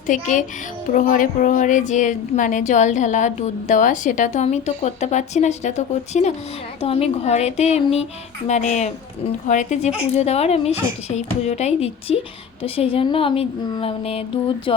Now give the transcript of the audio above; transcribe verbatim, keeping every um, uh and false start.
থেকে প্রহরে প্রহরে যে মানে জল ঢালা, দুধ দেওয়া, সেটা তো আমি তো করতে পারছি না, সেটা তো করছি না। তো আমি ঘরেতে এমনি মানে ঘরেতে যে পুজো দেওয়ার আমি সেটা সেই পুজোটাই দিচ্ছি। তো সেই জন্য আমি মানে দুধ জল।